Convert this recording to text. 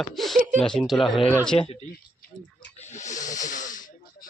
Machine তোলা হয়ে গেছে।